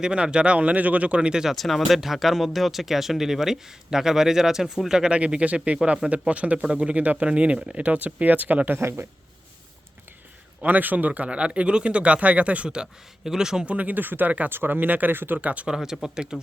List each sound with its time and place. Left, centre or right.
0.0 s speech: right
1.5 s speech: centre
5.1 s speech: right
7.9 s speech: right
8.8 s a man's voice: right
10.7 s speech: right
11.3 s speech: right
12.7 s speech: centre
13.7 s speech: right
14.5 s speech: right
14.8 s speech: right
15.1 s speech: right
15.4 s speech: right
15.6 s speech: centre